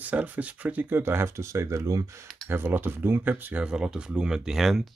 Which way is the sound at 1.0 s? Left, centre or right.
Right.